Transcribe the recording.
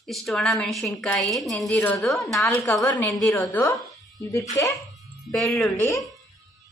ಇಷ್ಟು ಒಣ ಮೆಣಸಿನ್ಕಾಯಿ ನೆಂದಿರೋದು, 4 ಅವರ್ ನೆಂದಿರೋದು. ಇದಕ್ಕೆ ಬೆಳ್ಳುಳ್ಳಿ.